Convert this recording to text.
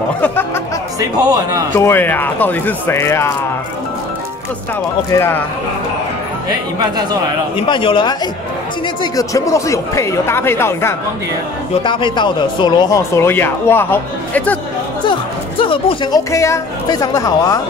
谁 po 文啊？对呀，到底是谁呀？20大王 OK 啦。哎，银半战兽来了，银半有了啊！哎，今天这个全部都是有搭配到，你看光碟有搭配到的索罗哈、索罗亚，哇，好，哎，这个目前 OK 啊，非常的好啊。